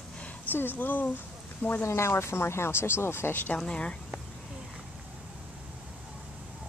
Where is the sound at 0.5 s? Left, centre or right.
Left.